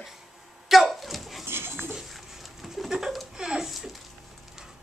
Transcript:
Go!